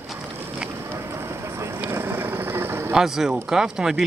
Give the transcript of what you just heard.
АЗЛК, автомобиль.